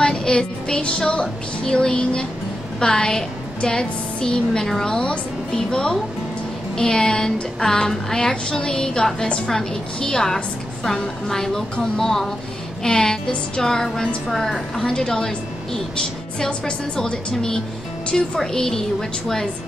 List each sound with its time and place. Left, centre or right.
0.0 s a woman's voice: centre